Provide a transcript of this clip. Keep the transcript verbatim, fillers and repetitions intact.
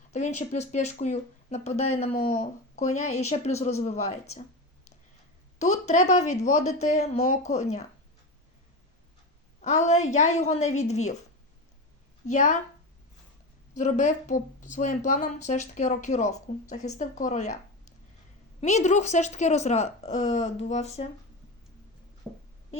То він ще плюс пішкою нападає на мого коня і ще плюс розвивається. Тут треба відводити мого коня. Але я його не відвів. Я зробив по своїм планам все ж таки рокіровку, захистив короля. Мій друг все ж таки розрадувався.